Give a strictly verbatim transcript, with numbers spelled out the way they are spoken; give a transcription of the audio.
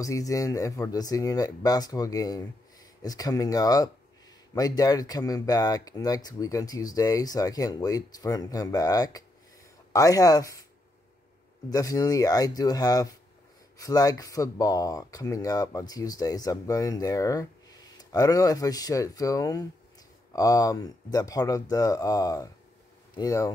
Season and for the senior night basketball game is coming up. My dad is coming back next week on Tuesday, so I can't wait for him to come back. I have, definitely, I do have flag football coming up on Tuesday, so I'm going there. I don't know if I should film um that part of the, uh, you know,